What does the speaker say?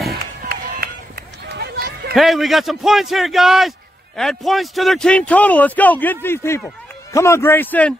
Hey, we got some points here, guys. Add points to their team total. Let's go. Get these people. Come on, Grayson.